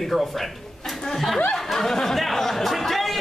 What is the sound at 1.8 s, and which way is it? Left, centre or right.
A woman's voice, centre.